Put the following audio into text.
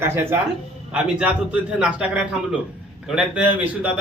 कशाचा. आम्ही जात होतो, इथे नाश्ता करायला थांबलो. थोड्यात वेशू दादा.